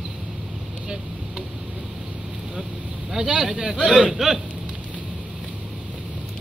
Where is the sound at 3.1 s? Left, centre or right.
Right.